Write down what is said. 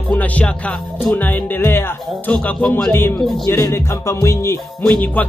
Kuna shaka tunaendelea toka kwa Mwalimu Nyerere kampa Mwinyi, Mwinyi kwa.